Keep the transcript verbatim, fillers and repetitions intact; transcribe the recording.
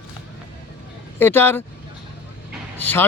এটার। সাড়ে।